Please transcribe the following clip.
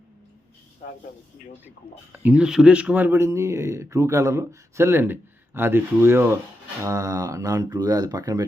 కాదు కాదు, జ్యోతి కుమార్. ఇందులో సురేష్ కుమార్ పడింది ట్రూ కాలర్లో. సర్లేండి, అది ట్రూయో నాన్ ట్రూయో అది పక్కన.